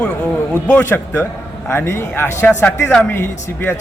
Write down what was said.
उद्भवू शकतं आणि अशासाठीच आम्ही ही CBI.